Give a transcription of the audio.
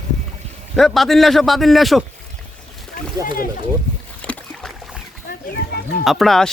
এ পাতিল নিয়ে আসো, পাতিল নিয়ে আসো। আপনারা।